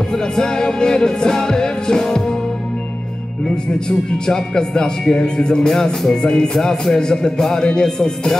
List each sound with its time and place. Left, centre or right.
0.1 s music: centre
4.3 s speech: centre
6.6 s music: centre